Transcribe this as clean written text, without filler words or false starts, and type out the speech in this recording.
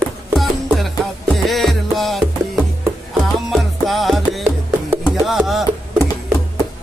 চান্দের হাতের লাঠি আমার তারে দিয়া।